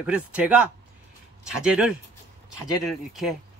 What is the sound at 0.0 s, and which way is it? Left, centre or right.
A man's voice, centre.